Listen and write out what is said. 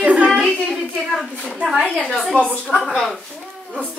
Дети, на руки садитесь. Давай, Лена, садись. Сейчас бабушка пока.